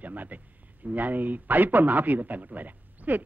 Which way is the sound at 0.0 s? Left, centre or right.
Right.